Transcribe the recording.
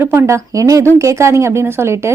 விருப்பம்டா, என்ன எதுவும் கேட்காதீங்க அப்படின்னு சொல்லிட்டு.